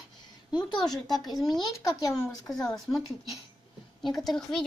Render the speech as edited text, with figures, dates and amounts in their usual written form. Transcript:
Ну, тоже так изменить, как я вам рассказала. Смотрите. В некоторых видео.